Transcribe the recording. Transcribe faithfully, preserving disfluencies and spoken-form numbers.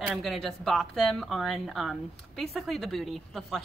And I'm gonna just bop them on um, basically the booty, the flesh.